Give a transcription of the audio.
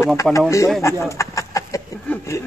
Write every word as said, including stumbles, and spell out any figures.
Lumang panahon pa yan.